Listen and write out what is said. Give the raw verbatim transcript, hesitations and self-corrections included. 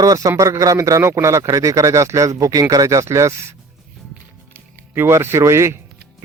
वर संपर्क करा मित्रांनो, कुणाला खरेदी करायचे असल्यास, बुकिंग करायचे असल्यास. प्युअर सिरोही.